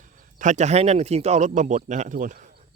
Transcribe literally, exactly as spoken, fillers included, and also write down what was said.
ถ้าจะให้นั่นทิ้งต้องเอารถมาบดนะฮะทุกคน